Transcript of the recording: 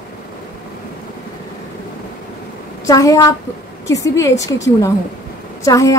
चाहे आप किसी भी एज के क्यों ना हो, चाहे।